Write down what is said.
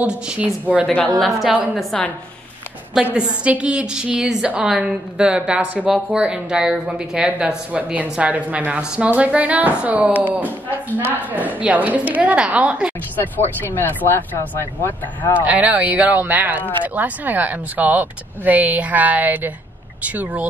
Cheese board that got left out in the sun. Like the sticky cheese on the basketball court in Diary of a Wimpy Kid, that's what the inside of my mask smells like right now, so. That's not good. Yeah, we need to figure that out. When she said 14 minutes left, I was like, what the hell? I know, you got all mad. Last time I got Emsculpt, they had two rules.